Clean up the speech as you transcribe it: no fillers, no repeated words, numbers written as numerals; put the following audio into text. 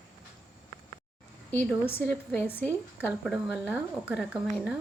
ఈ rose syrup వేసి కలపడం వల్ల ఒక రకమైన